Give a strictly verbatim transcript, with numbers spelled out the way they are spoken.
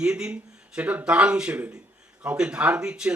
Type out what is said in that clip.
দিয়ে দিন, সেটা দান হিসেবে দিন। কাউকে ধার দিচ্ছেন।